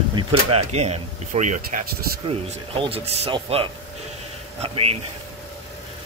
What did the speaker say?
When you put it back in, before you attach the screws, it holds itself up. I mean,